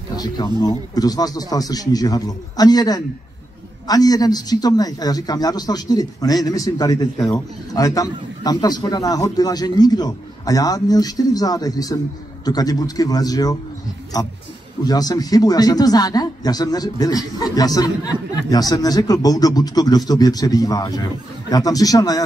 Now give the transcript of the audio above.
Já říkám, no, kdo z vás dostal srční žihadlo? Ani jeden. Ani jeden z přítomných. A já říkám, já dostal 4. No ne, nemyslím tady teďka, jo. Ale tam ta shoda náhod byla, že nikdo. A já měl 4 v zádech, když jsem do Kadibudky vlez, že jo. A udělal jsem chybu. Byly to záda? Já jsem neřekl, boudo Budko, kdo v tobě přebývá, že jo. Já tam přišel na